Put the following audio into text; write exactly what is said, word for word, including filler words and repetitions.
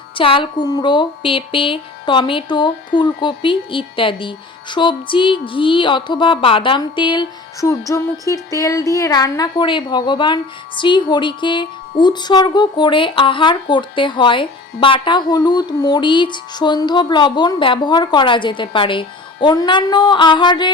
চাল কুমড়ো, পেঁপে, টমেটো, ফুলকপি ইত্যাদি। সবজি ঘি অথবা বাদাম তেল, সূর্যমুখীর তেল দিয়ে রান্না করে ভগবান শ্রীহরিকে উৎসর্গ করে আহার করতে হয়। বাটা হলুদ, মরিচ, সৈন্ধব লবণ ব্যবহার করা যেতে পারে। অন্যান্য আহারের।